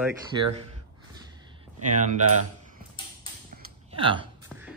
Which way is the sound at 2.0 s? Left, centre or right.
Right.